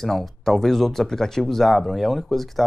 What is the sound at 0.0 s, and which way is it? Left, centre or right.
Speech, centre.